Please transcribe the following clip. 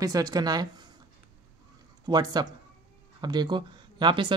पे सर्च करना है व्हाट्सअप। अब देखो यहाँ पे सर्च।